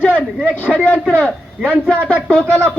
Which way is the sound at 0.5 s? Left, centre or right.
Centre.